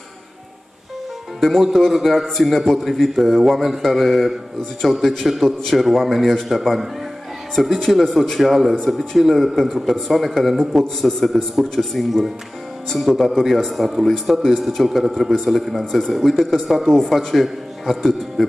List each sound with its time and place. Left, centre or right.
1.4 s a man's voice: centre